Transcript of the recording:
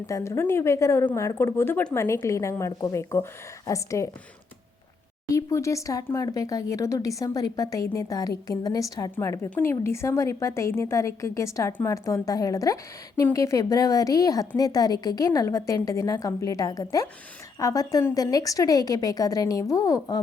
ಅಂತಂದ್ರೂ ನೀವು ಬೇಕಾದ್ರೆ ಅವ್ರಿಗೆ ಮಾಡಿಕೊಡ್ಬೋದು. ಬಟ್ ಮನೆ ಕ್ಲೀನಾಗಿ ಮಾಡ್ಕೋಬೇಕು ಅಷ್ಟೇ. ಈ ಪೂಜೆ ಸ್ಟಾರ್ಟ್ ಮಾಡಬೇಕಾಗಿರೋದು ಡಿಸೆಂಬರ್ 25ನೇ ತಾರೀಕಿಂದನೇ ಸ್ಟಾರ್ಟ್ ಮಾಡಬೇಕು. ನೀವು ಡಿಸೆಂಬರ್ 25ನೇ ತಾರೀಕಿಗೆ ಸ್ಟಾರ್ಟ್ ಮಾಡ್ತು ಅಂತ ಹೇಳಿದ್ರೆ ನಿಮಗೆ ಫೆಬ್ರವರಿ 10ನೇ ತಾರೀಕಿಗೆ 48 ದಿನ ಕಂಪ್ಲೀಟ್ ಆಗುತ್ತೆ. ಆವತ್ತೊಂದು ನೆಕ್ಸ್ಟ್ ಡೇಗೆ ಬೇಕಾದರೆ ನೀವು.